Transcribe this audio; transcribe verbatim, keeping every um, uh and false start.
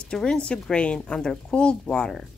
To rinse your grain under cold water.